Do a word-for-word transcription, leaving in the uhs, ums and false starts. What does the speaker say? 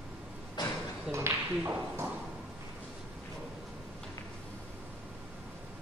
Seven three.